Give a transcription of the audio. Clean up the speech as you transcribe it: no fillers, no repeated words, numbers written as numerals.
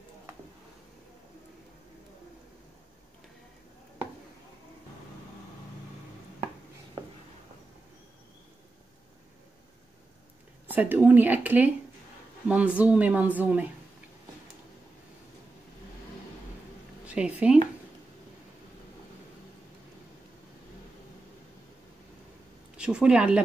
صدقوني أكلة منظومة منظومة. شايفين؟ شوفوا لي على.